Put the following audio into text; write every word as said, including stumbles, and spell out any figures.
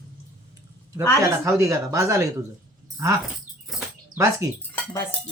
गप्प आता खाऊ दे का आता, बास झालं की तुझं. हा, बास की. बस.